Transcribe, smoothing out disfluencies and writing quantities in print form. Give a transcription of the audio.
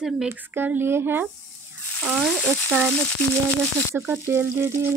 Mix कर लिए हैं और एक कढ़ाई में प्याज और सरसों का तेल दे दिए।